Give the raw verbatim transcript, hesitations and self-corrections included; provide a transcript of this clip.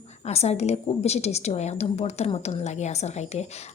আচার দিলে খুব বেশি টেস্টি হয়, একদম ভর্তার মতন লাগে আচার খাইতে।